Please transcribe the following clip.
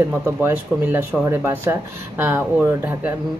মতো বয়স, কুমিল্লা শহরে বাসা। ও ঢাকা।